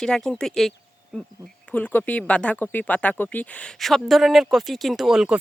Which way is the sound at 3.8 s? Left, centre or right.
Centre.